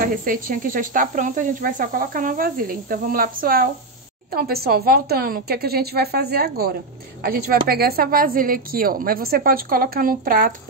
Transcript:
A receitinha que já está pronta, a gente vai só colocar na vasilha. Então, vamos lá, pessoal. Então, pessoal, voltando, o que é que a gente vai fazer agora? A gente vai pegar essa vasilha aqui, ó, mas você pode colocar no prato.